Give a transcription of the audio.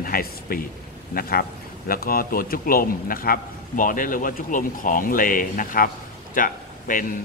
High Speed นะครับ แล้วก็ตัวจุกลมนะครับ บอกได้เลยว่าจุกลมของเลนะครับ จะเป็น